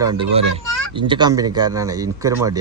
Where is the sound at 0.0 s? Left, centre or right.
Centre.